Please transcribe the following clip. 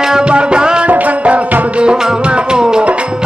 वरदान शंकर सब देवां में भोळो।